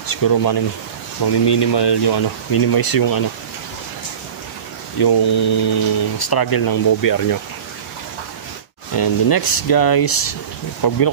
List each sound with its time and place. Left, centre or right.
0.0 s speech: left
4.9 s speech: left
8.9 s speech: left